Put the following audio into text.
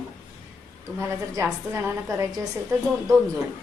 तुम्हाला जर जास्त जणांना करायची असेल तर दोन दोन जोडी.